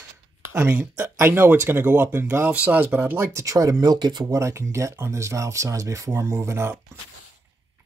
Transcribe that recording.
I mean, I know it's going to go up in valve size, but I'd like to try to milk it for what I can get on this valve size before moving up.